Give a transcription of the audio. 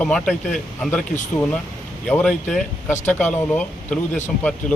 మాట అయితే అందరికీ ఇస్తూ ఉన్నా, ఎవరైతే కష్టకాలంలో తెలుగుదేశం పార్టీలో